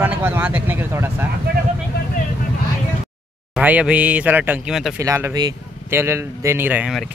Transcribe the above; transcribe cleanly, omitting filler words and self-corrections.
के बाद वहाँ देखने के लिए थोड़ा सा। भाई अभी इस वाला टंकी में तो फिलहाल अभी तेल वेल दे नहीं रहे हैं मेरे।